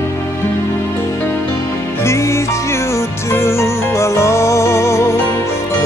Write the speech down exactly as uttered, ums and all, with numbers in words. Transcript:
Leads you to a lonely.